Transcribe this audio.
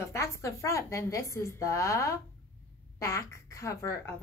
If that's the front, then this is the back cover of